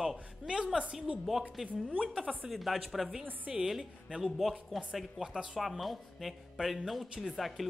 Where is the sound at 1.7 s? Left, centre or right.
Right.